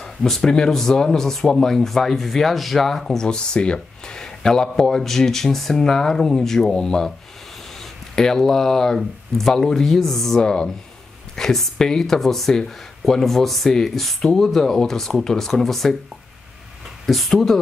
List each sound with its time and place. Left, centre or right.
0.0 s speech: centre
10.4 s speech: centre
17.0 s speech: centre